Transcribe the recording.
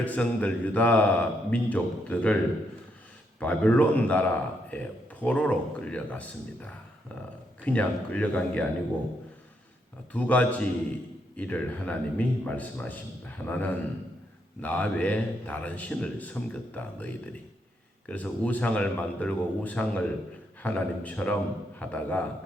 백성들, 유다 민족들을 바벨론 나라의 포로로 끌려갔습니다. 그냥 끌려간 게 아니고 두 가지 일을 하나님이 말씀하십니다. 하나는 나 외에 다른 신을 섬겼다, 너희들이. 그래서 우상을 만들고 우상을 하나님처럼 하다가